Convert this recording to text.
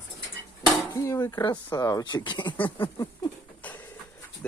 Які ви красавчики.